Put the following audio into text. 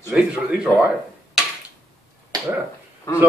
These are all right. Yeah.